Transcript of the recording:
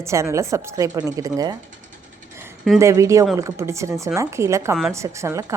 சேனலை சப்ஸ்கிரைப் பண்ணிக்கிடுங்க. இந்த வீடியோ உங்களுக்கு பிடிச்சிருந்துச்சுன்னா கீழே கமெண்ட் செக்ஷனில்.